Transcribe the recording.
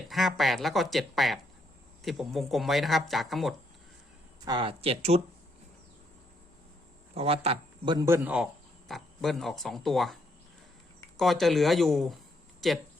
758 แล้วก็ 78 ที่ผมวงกลมไว้นะครับ จากทั้งหมด7ชุด เพราะว่าตัดเบิ้ลเบิ้ลออก ตัดเบิ้ลออก 2 ตัว ก็จะเหลืออยู่ 7